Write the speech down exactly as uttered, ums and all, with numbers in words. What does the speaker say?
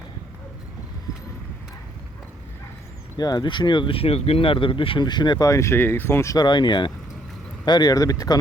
Yani düşünüyoruz düşünüyoruz günlerdir düşün düşün hep aynı şey. Sonuçlar aynı yani. Her yerde bir tıkanıklık.